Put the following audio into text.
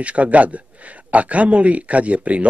Gad, a kamoli kad je pri.